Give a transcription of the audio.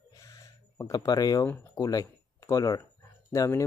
Magkaparehong kulay, color. The minimum.